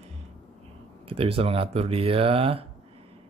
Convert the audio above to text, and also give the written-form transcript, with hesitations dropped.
Kita bisa mengatur dia.